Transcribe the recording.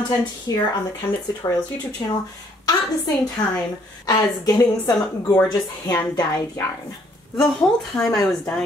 Content here on the ChemKnits Tutorials YouTube channel at the same time as getting some gorgeous hand-dyed yarn. The whole time I was dyeing